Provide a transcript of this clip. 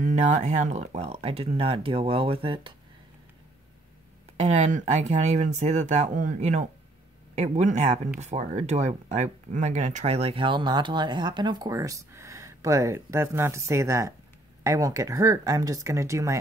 Not handle it well. I did not deal well with it. And I can't even say that that won't, you know, it wouldn't happen before. Am I going to try like hell not to let it happen? Of course. But that's not to say that I won't get hurt. I'm just going to do my